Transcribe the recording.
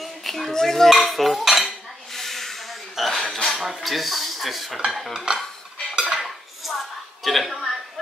This is your food. I don't like this. This one. Get in.